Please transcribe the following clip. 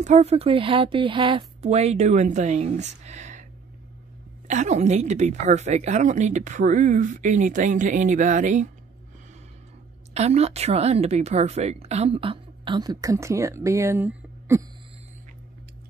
Perfectly happy halfway doing things. I don't need to be perfect. I don't need to prove anything to anybody. I'm not trying to be perfect. I'm content being.